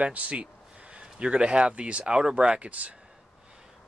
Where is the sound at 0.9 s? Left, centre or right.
Right.